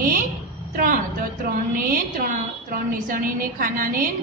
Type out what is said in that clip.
3. તો 3ને 3, 3 નિશાનીને ખાનાને.